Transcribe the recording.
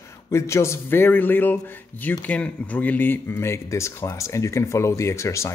With just very little, you can really make this class and you can follow the exercise.